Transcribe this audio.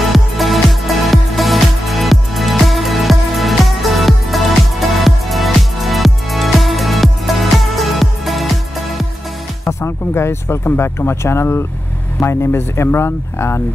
Assalamualaikum guys, welcome back to my channel. My name is Imran and